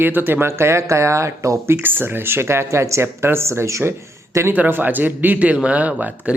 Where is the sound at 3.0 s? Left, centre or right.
Right.